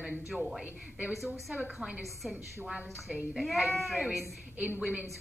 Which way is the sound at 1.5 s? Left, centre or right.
Centre.